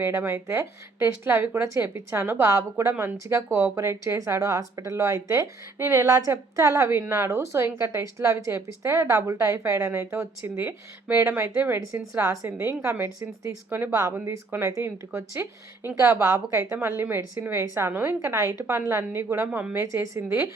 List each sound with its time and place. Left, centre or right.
0.0 s a woman's voice: right